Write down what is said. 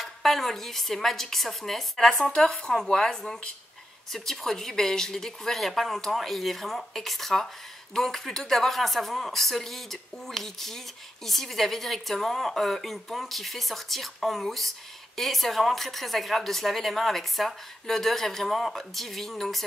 Palmolive, c'est Magic Softness. La senteur framboise, donc ce petit produit, je l'ai découvert il n'y a pas longtemps et il est vraiment extra. Donc plutôt que d'avoir un savon solide ou liquide, ici vous avez directement une pompe qui fait sortir en mousse. Et c'est vraiment très très agréable de se laver les mains avec ça. L'odeur est vraiment divine, donc c'est